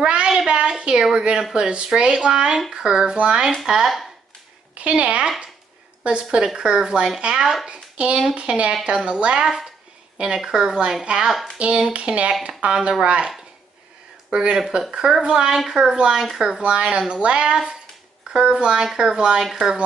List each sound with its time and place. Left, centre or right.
0.0 s a sound: centre
0.5 s a woman's voice: centre
11.5 s speech: right
14.3 s a woman's voice: centre